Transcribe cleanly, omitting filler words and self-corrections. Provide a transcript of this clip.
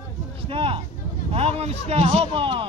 İşte. Ayaqla işlə, hopa.